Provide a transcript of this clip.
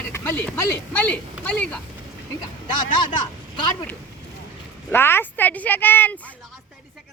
మళ్ళీ మళ్ళీ మళ్ళీ మళ్ళీ ఇంకా ఇంకా దా దా దా గాడు పెట్టు. Last 30 seconds. Last 30.